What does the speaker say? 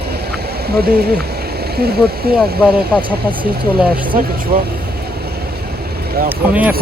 নদীর তীরবর্তী একবারে কাছাকাছি চলে আসছি। আমি।